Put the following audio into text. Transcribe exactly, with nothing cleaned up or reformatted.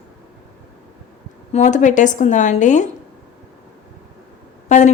మూత పెట్టేసుకుందామండి. పది.